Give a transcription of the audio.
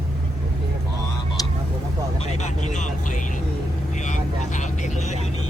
โอเคครับ ครับผม มาพ้อกันได้ครับ มื้อนี้ครับ ที่บ้านยางครับ ตำบลยางครับ